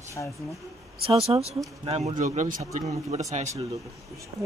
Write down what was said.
চাই আছো মই। চাওঁ চাওঁ চাওঁ। নাই, মোৰ জিঅ'গ্ৰাফি ছাবজেক্ট, মই কিবা এটা চাই আছিলোঁ জিঅ'গ্ৰাফি।